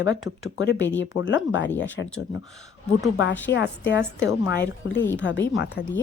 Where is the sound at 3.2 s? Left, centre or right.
Left.